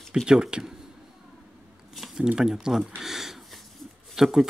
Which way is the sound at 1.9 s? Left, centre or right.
Centre.